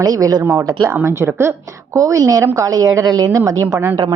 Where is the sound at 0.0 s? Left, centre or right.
Right.